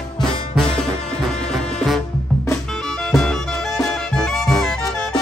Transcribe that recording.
(no speech)